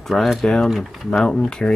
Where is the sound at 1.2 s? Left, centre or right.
Centre.